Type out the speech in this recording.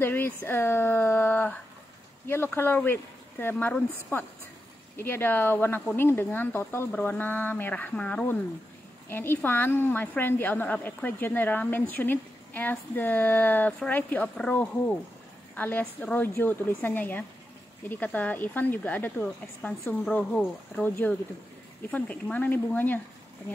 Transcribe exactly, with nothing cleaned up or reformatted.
There is a yellow color with the maroon spot. Jadi ada warna kuning dengan totol berwarna merah marun. And Ivan, my friend, the owner of Equagenera, mentioned it as the variety of Rojo, alias Rojo tulisannya ya. Jadi kata Ivan juga ada tuh Expansum Rojo, Rojo gitu. Ivan, kayak gimana nih bunganya?